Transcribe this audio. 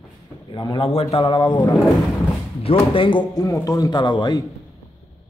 Le damos la vuelta a la lavadora. Yo tengo un motor instalado ahí.